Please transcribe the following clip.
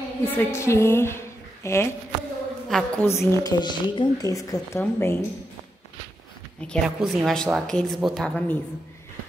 Isso aqui é a cozinha, que é gigantesca também. Aqui era a cozinha, eu acho lá que eles botavam a mesa.